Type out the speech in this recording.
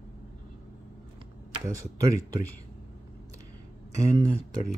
That's a 33. N33.